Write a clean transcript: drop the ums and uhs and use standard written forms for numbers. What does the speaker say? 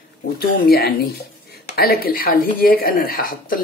وتوم يعني. على كل حال هي هيك أنا رح أحط.